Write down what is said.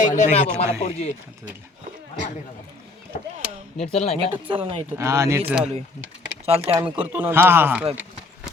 नाही घेतलं पाणी. नेट चल नाही. नेटच चला नाही इथं. हा, नेट चालू आहे. चालतंय, आम्ही करतो ना. हा. Subscribe.